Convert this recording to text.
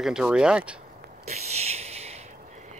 To react.